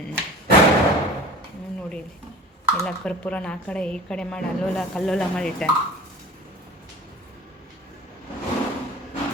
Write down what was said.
ನೋಡಿ ಇಲ್ಲಿ ಎಲ್ಲ ಕರ್ಪೂರನ ಆ ಕಡೆ ಈ ಕಡೆ ಮಾಡಿ ಅಲ್ಲೋಲ ಕಲ್ಲೋಲ ಮಾಡಿಟ್ಟೆ.